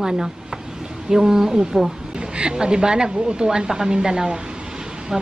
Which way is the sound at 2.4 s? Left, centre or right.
Right.